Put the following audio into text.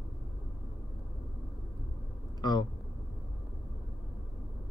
አዎ።